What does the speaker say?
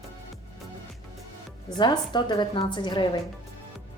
За 119 гривень.